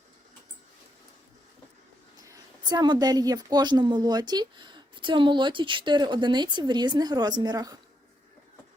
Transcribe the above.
Ця модель є в кожному лоті. В цьому лоті 4 одиниці в різних розмірах.